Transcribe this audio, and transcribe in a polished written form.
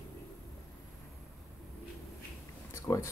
It's quite